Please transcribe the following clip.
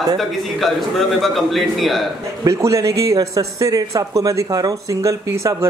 आज तक किसी कस्टमर मेरे पास कंप्लेंट नहीं आया। बिल्कुल, यानी कि सस्ते रेट्स आपको मैं दिखा रहा हूँ। सिंगल पीस आप घर।